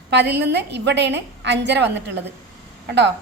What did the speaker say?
അപ്പം അതിൽ നിന്ന് ഇവിടെയാണ് 5.5 വന്നിട്ടുള്ളത് കണ്ടോ.